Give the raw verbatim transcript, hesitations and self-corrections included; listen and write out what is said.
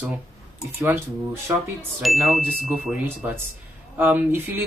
So if you want to shop it right now, just go for it. But um, if you live